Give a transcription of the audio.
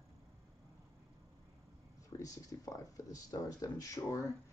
365 for the Stars, Devin Shore.